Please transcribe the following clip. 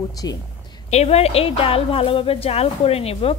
কুচি। এবার এই ডাল ভালোভাবে জাল করে নেব।